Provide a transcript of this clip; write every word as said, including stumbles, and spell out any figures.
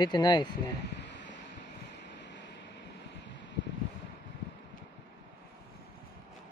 出てないですね。